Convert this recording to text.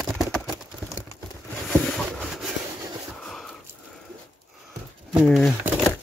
Yeah.